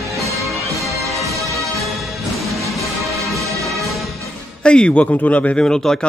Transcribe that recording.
Hey, welcome to another Heavy Metal Diecast.